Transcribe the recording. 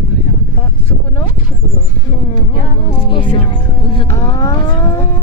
あ、そこのところ。あ。